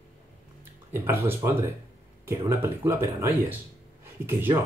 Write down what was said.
Em vas respondre que era una pel·lícula per a noies i que jo